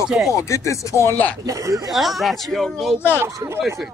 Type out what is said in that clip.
Come on, get this on lock. I got you. Yo, no bullshit. Listen.